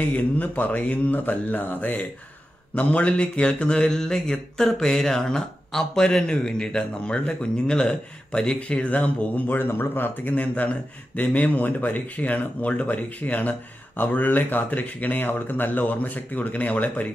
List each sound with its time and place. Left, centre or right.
0.0 s a man's voice: left
9.5 s speech: left